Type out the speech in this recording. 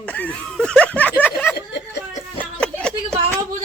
থেকে বাবা।